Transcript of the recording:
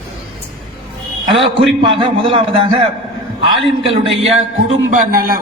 அதாவது குறிப்பாக முதலாவதாக ஆலிம்களுடைய குடும்ப நல